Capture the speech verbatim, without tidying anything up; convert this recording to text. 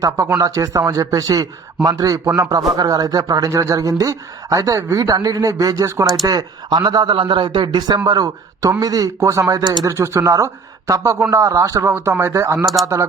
తప్పకుండా చేస్తామని చెప్పేసి మంత్రి పొన్నం ప్రభాకర్ గారు అయితే ప్రకటించడం జరిగింది. అయితే వీటన్నిటిని బేస్ చేసుకుని అయితే అన్నదాతలందరూ అయితే డిసెంబరు తొమ్మిది కోసం అయితే ఎదురు చూస్తున్నారు. తప్పకుండా రాష్ట్ర ప్రభుత్వం అయితే అన్నదాతలకు.